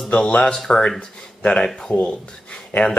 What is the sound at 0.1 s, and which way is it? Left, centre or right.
Speech, left.